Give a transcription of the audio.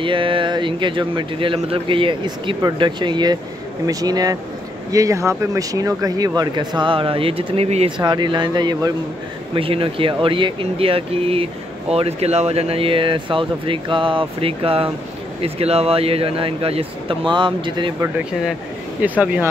ये इनके जो मटेरियल है, मतलब कि ये इसकी प्रोडक्शन, ये मशीन है, ये यहाँ पे मशीनों का ही वर्क है सारा। ये जितनी भी ये सारी लाइन है ये वर्क मशीनों की है। और ये इंडिया की, और इसके अलावा जो है ना ये साउथ अफ्रीका, अफ्रीका, इसके अलावा ये जो है ना इनका ये तमाम जितनी प्रोडक्शन है ये सब यहाँ।